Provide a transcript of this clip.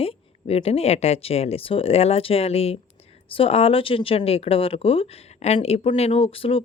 వీటిని అటాచ్ చేయాలి. సో ఎలా చేయాలి? సో ఆలోచించండి ఇక్కడ వరకు. అండ్ ఇప్పుడు నేను ఉక్సులు.